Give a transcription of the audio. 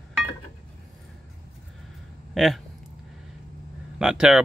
Yeah, not terrible.